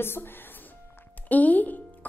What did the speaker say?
E